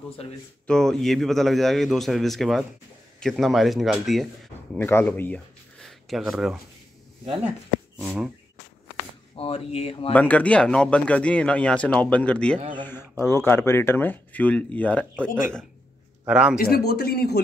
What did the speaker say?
दो सर्विस। तो ये भी पता लग जाएगा कि दो सर्विस के बाद कितना माइलेज निकालती है। निकालो भैया, क्या कर रहे हो? निकाला? और ये हमारे बंद कर दिया, नॉब बंद कर दी ना, यहाँ से नॉब बंद कर दिया। और वो कारपोरेटर में फ्यूल जा रहा है। आराम से। इसने बोतल ही नहीं खोली।